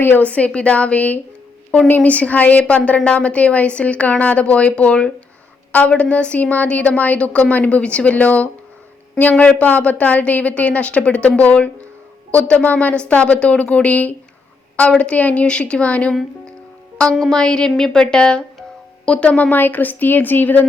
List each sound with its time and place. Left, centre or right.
0.2 s a woman's voice: centre
17.2 s a woman's voice: centre; by 20.7 s left